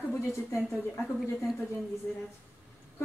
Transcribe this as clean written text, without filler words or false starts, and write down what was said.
Ako bude tento deň vyzerať?